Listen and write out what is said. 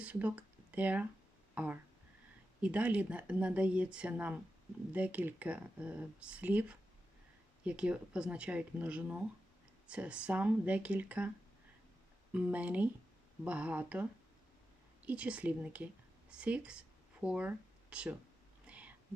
Присудок there are. І далі надається нам декілька слів, які позначають множину. Це some – декілька, many – багато і числівники six, four, two.